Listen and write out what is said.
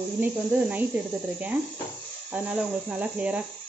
இன்றைக்கி வந்து நைட் எடுத்துகிட்டு இருக்கேன், அதனால் உங்களுக்கு நல்லா கிளியராக.